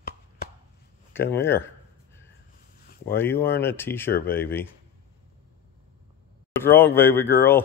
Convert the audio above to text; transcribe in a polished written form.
Come here. Why you wearing a t-shirt, baby? What's wrong, baby girl?